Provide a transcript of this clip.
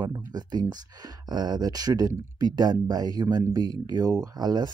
One of the things that shouldn't be done by a human being. Yo, Halas.